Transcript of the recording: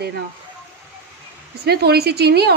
देना। इसमें थोड़ी सी चीनी।